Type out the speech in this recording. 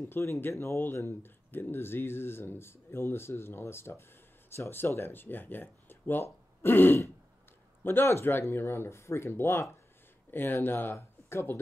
Including getting old and getting diseases and illnesses and all that stuff. So cell damage, yeah. Well, my dog's dragging me around the freaking block, and a couple